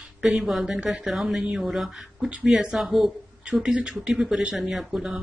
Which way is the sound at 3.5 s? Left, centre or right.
Centre.